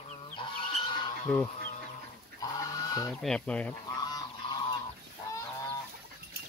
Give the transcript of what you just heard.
ดู เดี๋ยวแอบหน่อยครับ